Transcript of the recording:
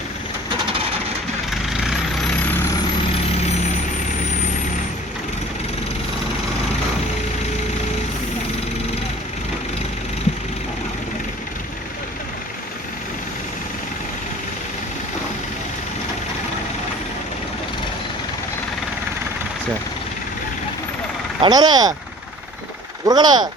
ಸರಿ ಅಣ್ಣಾರೇ, ಗುರುಗಳೇ.